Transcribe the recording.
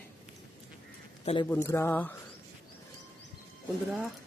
তাহলে বন্ধুরা।